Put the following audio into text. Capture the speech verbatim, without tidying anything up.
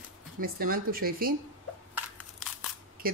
مثل ما أنتم شايفين. كده.